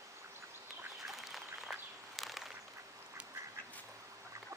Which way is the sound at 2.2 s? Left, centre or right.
Centre.